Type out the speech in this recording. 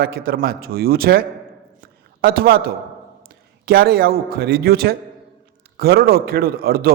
ખેતરમાં જોયું છે અથવા તો ક્યારેય આવું ખરીદ્યું છે? ઘરડો ખેડૂત અડધો.